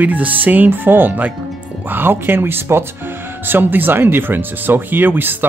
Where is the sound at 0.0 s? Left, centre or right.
Right.